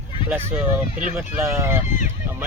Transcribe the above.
Plus పిల్లిమెట్ల.